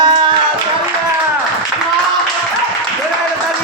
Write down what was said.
তালিয়া।